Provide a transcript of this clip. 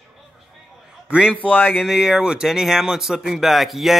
Green flag in the air with Denny Hamlin slipping back. Yay.